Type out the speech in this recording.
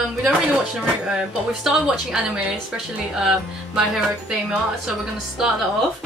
We don't really watch Naruto, but we've started watching anime, especially My Hero Academia, so we're going to start that off.